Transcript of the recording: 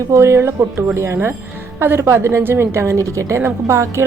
പോലെയുള്ള പുട്ടുപൊടിയാണ്. അതൊരു 15 മിനിറ്റ് അങ്ങനെ ഇരിക്കട്ടെ. നമുക്ക് ബാക്കിയുള്ള